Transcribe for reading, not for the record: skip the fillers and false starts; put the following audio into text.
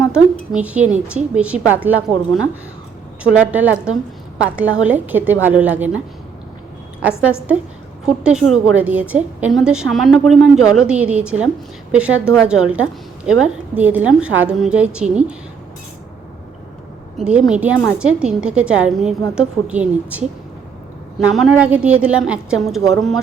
মতন মিশিয়ে নিচ্ছি, বেশি পাতলা করব না। ছোলার ডাল একদম পাতলা হলে খেতে ভালো লাগে না। আস্তে আস্তে ফুটতে শুরু করে দিয়েছে। এর মধ্যে সামান্য পরিমাণ জলও দিয়ে দিয়েছিলাম, প্রেশার ধোয়া জলটা। এবার দিয়ে দিলাম স্বাদ অনুযায়ী চিনি। দিয়ে মিডিয়াম আঁচে 3 থেকে 4 মিনিট মতো ফুটিয়ে নিচ্ছি। নামানোর আগে দিয়ে দিলাম 1 চামচ গরম মশলা।